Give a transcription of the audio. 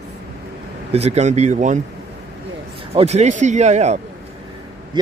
Is it going to be the one? Yes. Oh, today's TGIF.